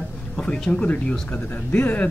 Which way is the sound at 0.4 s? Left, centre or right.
Centre.